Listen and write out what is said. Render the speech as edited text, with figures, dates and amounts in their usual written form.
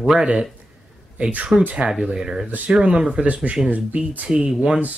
Reddit a true tabulator. The serial number for this machine is BT1.